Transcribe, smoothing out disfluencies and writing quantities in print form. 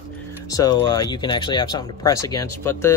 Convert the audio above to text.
So you can actually have something to press against. But the